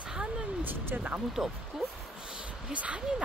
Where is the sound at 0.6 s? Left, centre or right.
Right.